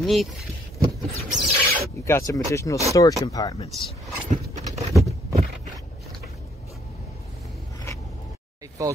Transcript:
Underneath, you've got some additional storage compartments. Folks.